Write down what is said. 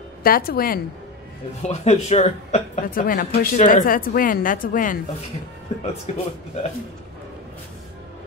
That's a win. Sure. That's a win. A push. Sure. That's a win. That's a win. Okay, let's go with that.